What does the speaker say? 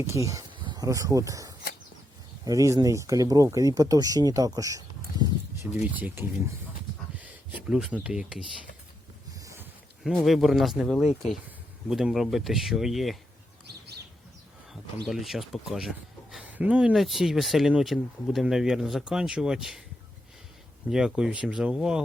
Який розход різний, калібровка і по товщині також. Ось дивіться, який він сплюснутий якийсь. Ну, вибор у нас невеликий. Будемо робити, що є. А там далі час покаже. Ну і на цій веселій ноті будемо, мабуть, заканчувати. Дякую всім за увагу.